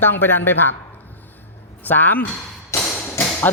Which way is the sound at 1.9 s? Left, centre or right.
Left.